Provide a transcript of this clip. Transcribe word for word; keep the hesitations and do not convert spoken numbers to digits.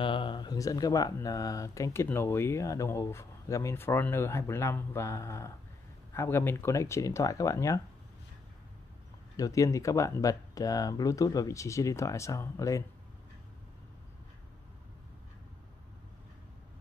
Uh, hướng dẫn các bạn uh, cách kết nối đồng hồ Garmin Forerunner hai bốn lăm và app Garmin Connect trên điện thoại các bạn nhé. Đầu tiên thì các bạn bật uh, Bluetooth vào vị trí trên điện thoại sau lên.